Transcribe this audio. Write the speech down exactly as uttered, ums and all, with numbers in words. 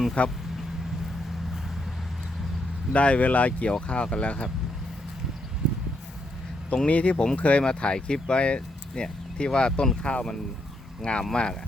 ครับ ได้เวลาเกี่ยวข้าวกันแล้วครับ ตรงนี้ที่ผมเคยมาถ่ายคลิปไว้เนี่ยที่ว่าต้นข้าวมันงามมากอะ